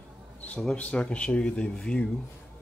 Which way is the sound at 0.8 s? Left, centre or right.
Centre.